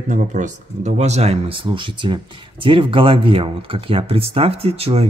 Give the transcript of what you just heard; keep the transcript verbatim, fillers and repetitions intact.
На вопрос. Да, уважаемые слушатели, теперь в голове, вот как я, представьте человека.